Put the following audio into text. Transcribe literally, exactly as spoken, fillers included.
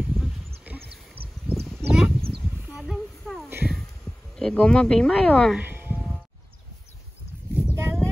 Né? Nada me falar. Pegou uma bem maior.